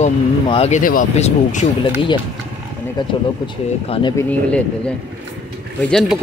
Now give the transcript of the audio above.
हम आ गए थे वापस, भूख शूख लगी है, मैंने कहा चलो कुछ खाने पीने के लिए लेते जाएँ। भाईजान।